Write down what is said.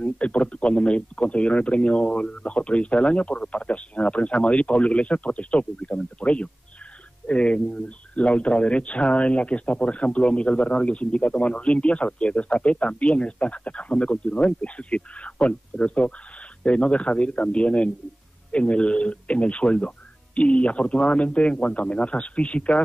Cuando me concedieron el premio el mejor periodista del año por parte de la Asociación de la Prensa de Madrid, Pablo Iglesias protestó públicamente por ello. La ultraderecha en la que está, por ejemplo, Miguel Bernard y el sindicato Manos Limpias, al que destapé, también están atacándome continuamente. Es decir, bueno, pero esto no deja de ir también en el sueldo. Y afortunadamente, en cuanto a amenazas físicas,